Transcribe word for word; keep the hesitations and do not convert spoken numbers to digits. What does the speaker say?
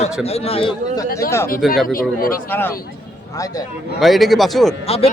দেখছেন যে দুধের গাভী গরুগুলো। ভাই, এটা কি বাছুর?